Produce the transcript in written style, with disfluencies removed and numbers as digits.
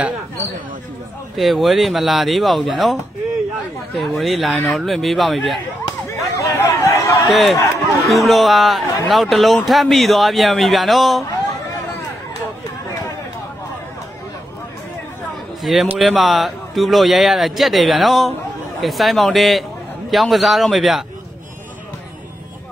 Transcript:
တဲ့ပွဲလေးမလာသေးပါဘူးဗျနော်။တဲ့ပွဲလေးလာရင်တော့လွင့်ပေးပါမယ်ဗျ။ကဲတူဘလောကနောက်တစ်လုံးထပ်မိသွားပြန်ပြီဗျနော်။ရေမိုးထဲမှာတူဘလောရိုက်ရတာကြက်တယ်ဗျနော်။ကဲစိုင်းမောင်တဲ့ပြောင်းကစားတော့မယ်ဗျ။